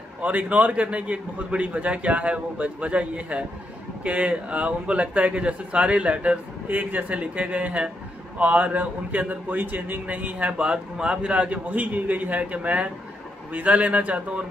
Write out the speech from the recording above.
और इग्नोर करने की एक बहुत बड़ी वजह क्या है, वो वजह ये है कि उनको लगता है कि जैसे सारे लेटर्स एक जैसे लिखे गए हैं और उनके अंदर कोई चेंजिंग नहीं है, बात घुमा फिरा के वही की गई है कि मैं वीज़ा लेना चाहता हूँ और।